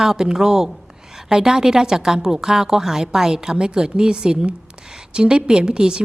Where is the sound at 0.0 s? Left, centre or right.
Centre.